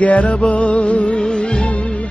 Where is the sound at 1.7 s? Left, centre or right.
Left.